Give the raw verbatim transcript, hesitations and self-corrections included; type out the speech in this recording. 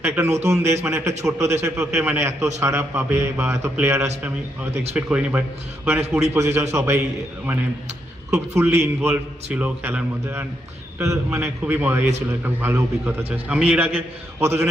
একটা নতুন দেশ, মানে একটা ছোট্ট দেশের পক্ষে মানে এত সাড়া পাবে বা এত প্লেয়ার আসবে আমি হয়তো এক্সপেক্ট করিনি। বাট ওখানে কুড়ি পঁচিশ জন সবাই মানে খুব ফুললি ইনভলভ ছিল খেলার মধ্যে। আর এটা মানে খুবই মজা ইয়ে ছিল, একটা ভালো অভিজ্ঞতা। আমি এর আগে অতজনের।